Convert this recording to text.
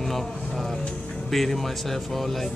Not beating myself up like.